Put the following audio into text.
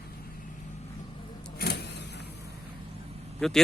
อยู่ติด